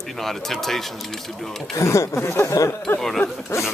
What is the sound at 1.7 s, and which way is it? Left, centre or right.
Speech, left.